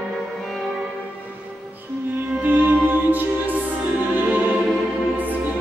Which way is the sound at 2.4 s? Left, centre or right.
Right.